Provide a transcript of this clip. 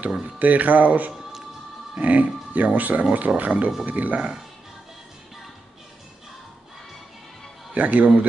Los tejaos, ¿eh? Y vamos trabajando un poquitín la... Y aquí vamos.